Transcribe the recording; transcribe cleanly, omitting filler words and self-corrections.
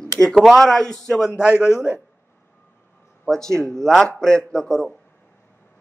એકવાર આયુષ્ય બંધાઈ ગયું ને પછી લાખ પ્રયત્ન કરો.